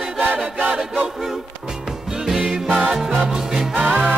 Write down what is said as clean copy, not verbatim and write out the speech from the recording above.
That I gotta go through to leave my troubles behind.